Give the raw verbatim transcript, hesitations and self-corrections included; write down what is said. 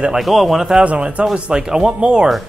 That like, oh, I want a thousand. It's always like, I want more.